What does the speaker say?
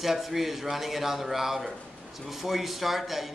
Step 3 is running it on the router. So before you start that, you